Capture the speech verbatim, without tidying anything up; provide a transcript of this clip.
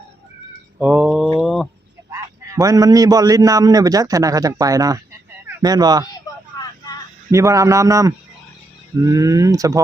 โอ้ บ่แม่นมันมีบ่อนลิ้นน้ำเนี่ยบ่จักแถวนั้นเขาจังไปนะ แม่นบ่ มีบ่อนอาบน้ำนำ อืมเฉพาะ